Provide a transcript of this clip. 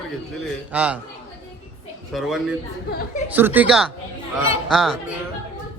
घेतलेले हा. सर्वांनी. श्रुतिका. हा.